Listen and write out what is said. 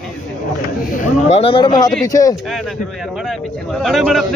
भावना madam हाथ पीछे।